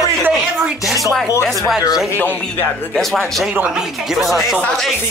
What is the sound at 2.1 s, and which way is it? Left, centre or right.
Speech, left.